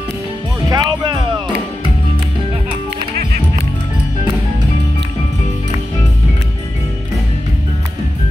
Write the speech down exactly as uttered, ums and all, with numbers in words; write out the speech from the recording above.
More cowbell!